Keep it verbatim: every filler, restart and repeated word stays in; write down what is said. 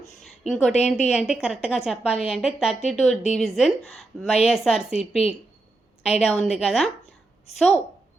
ఇంకోటి ఏంటి అంటే, కరెక్ట్గా చెప్పాలి అంటే thirty two division YSRCP idea ఉంది కదా. సో.